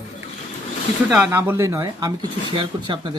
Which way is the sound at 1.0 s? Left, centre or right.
Centre.